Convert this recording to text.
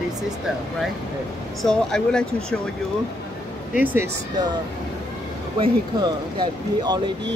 Sister, right? So I would like to show you, this is the vehicle that we already.